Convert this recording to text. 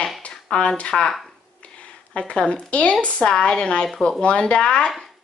On top. I come inside and I put one dot.